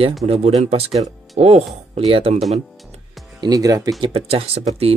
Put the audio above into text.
Ya, mudah-mudahan pas oh, lihat teman-teman. Ini grafiknya pecah seperti